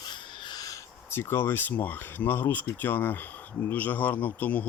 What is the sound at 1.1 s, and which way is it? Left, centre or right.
Speech, left.